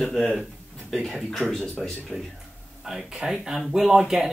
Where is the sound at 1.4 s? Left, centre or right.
Centre.